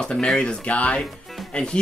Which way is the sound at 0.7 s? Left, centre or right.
Left.